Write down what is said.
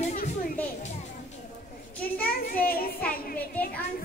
Beautiful day. Children's Day is celebrated on